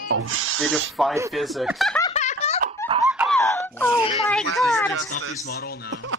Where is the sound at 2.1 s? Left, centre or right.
Left.